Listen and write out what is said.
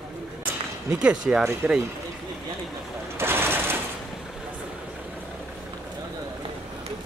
निकेश यार, तेरा ही।